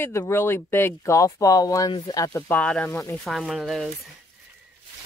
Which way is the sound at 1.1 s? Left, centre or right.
Left.